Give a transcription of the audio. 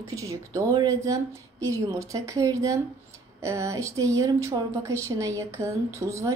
Küçücük doğradım. Bir yumurta kırdım. İşte yarım çorba kaşığına yakın tuz var.